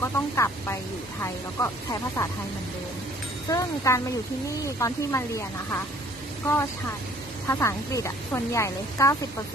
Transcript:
ก็ต้องกลับไปอยู่ไทย แล้วก็ใช้ภาษาไทยเหมือนเดิม ซึ่งการมาอยู่ที่นี่ตอนที่มาเรียนนะคะ ก็ใช้ภาษาอังกฤษอะส่วนใหญ่เลย 90%